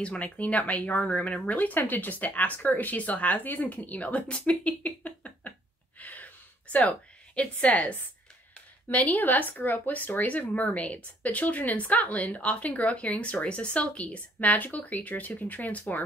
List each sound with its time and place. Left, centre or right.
0.0 s speech: left
5.9 s a sound: left
8.9 s speech: left